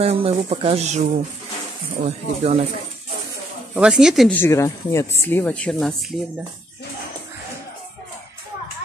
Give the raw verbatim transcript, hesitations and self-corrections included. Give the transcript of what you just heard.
Вам его покажу. Ой, ребенок. У вас нет инжира? Нет, слива, чернослив, да.